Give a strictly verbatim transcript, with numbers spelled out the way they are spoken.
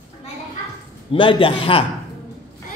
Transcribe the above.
مدح. مدح.